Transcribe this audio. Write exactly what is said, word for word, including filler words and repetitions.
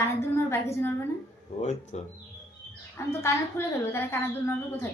কানের দুল নড়বে, আর কিছু নড়বে না। ওই তো। আমি তো কানের খুলে ফেলবো, তাহলে কানের দুল নড়বে কোথায়?